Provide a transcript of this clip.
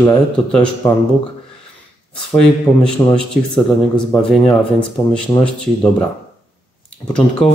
Źle, to też Pan Bóg w swojej pomyślności chce dla niego zbawienia, a więc pomyślności i dobra. Początkowo.